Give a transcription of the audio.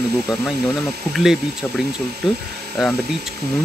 கோகர்ணா. இங்கே வந்து நம்ம குட்லே பீச் அப்படின்னு சொல்லிட்டு அந்த பீச்சுக்கு